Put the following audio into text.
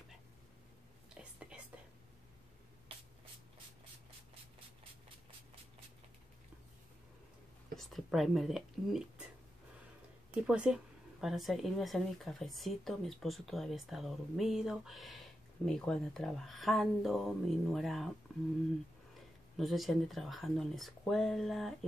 Este primer de NYX. Y pues sí, para irme a hacer mi cafecito. Mi esposo todavía está dormido. Mi hijo anda trabajando. Mi nuera, no sé si ande trabajando en la escuela. Y